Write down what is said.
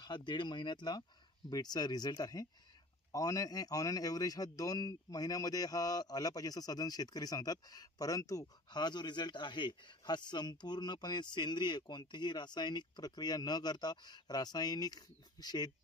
हा 1.5 महिन्यातला बीटचा रिझल्ट आहे. On an average हा 2 महिन्यामध्ये हा आला पाहिजे असं साधारण शेतकरी सांगतात, परंतु हा जो रिझल्ट आहे हा संपूर्णपणे सेंद्रिय, कोणतीही रासायनिक प्रक्रिया न करता, रासायनिक शेत.